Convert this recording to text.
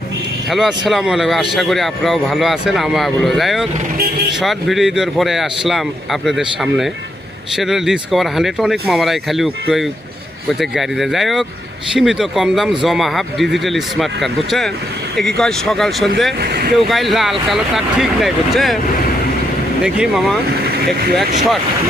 Hello, আসসালামু আলাইকুম। আশা করি আপনারাও ভালো আছেন, আমরা ভালো। যাই হোক, শর্ট ভিডিও ঈদের পরে আসলাম আপনাদের সামনে। সেটা হলো ডিসকভার 100। অনেক মামারাই খালি উক্তই কোথায় গাড়ি দেয়। যাই হোক, সীমিত কম দাম, জমা half, digital smart card, বুঝছেন? এ কি কয় সকাল সন্ধে, কেউ কয় লাল কালো, তার ঠিক নাই, বুঝছেন? দেখি মামা একটু এক শর্ট।